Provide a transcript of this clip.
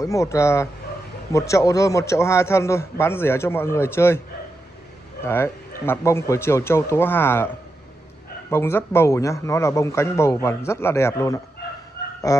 Một chậu thôi, 1 chậu hai thân thôi, bán rẻ cho mọi người chơi. Đấy, mặt bông của Triều Châu Tố Hà, bông rất bầu nhá, nó là bông cánh bầu và rất là đẹp luôn ạ.